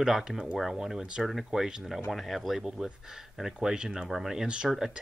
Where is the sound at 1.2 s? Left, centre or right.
Centre.